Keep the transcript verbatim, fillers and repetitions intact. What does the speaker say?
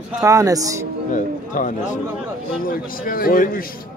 Tanesi. Evet, tanesi. O